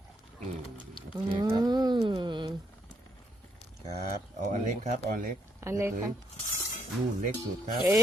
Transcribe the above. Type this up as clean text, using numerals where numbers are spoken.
โอเคครับ ครับ เอาอันเล็กครับเอาอันเล็ก อันเล็กครับ นู่นเล็กสุดครับ เอ๊ะ